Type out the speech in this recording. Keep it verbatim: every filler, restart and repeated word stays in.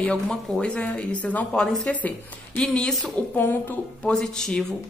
Alguma coisa, e vocês não podem esquecer. E nisso, o ponto positivo.